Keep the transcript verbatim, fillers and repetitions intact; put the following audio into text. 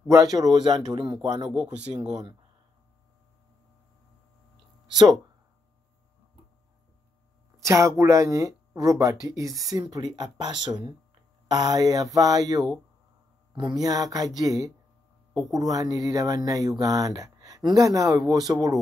Lwaki olowooza nti oli mukwano gwo okusinga ono? So Kyagulanyi Robert is simply a person ayavaayo mu myaka gye okulwanirira Bannayuganda nga naawe bw'osobola.